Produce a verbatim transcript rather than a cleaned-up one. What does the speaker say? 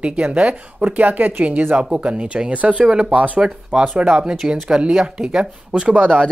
के अंदर और क्या क्या चेंजेस आपको करनी चाहिए। सबसे पहले पासवर्ड पासवर्ड आपने चेंज कर लिया, ठीक है। उसके बाद आ।